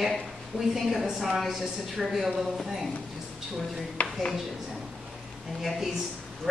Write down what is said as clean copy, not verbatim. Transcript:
Yet we think of a song as just a trivial little thing, just 2 or 3 pages, and yet these